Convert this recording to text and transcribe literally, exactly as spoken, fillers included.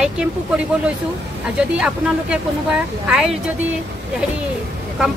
I কেম্পো কৰিব লৈছোঁ। যদি আপোনালোকে কোনোবা আইৰ যদি হেৰি।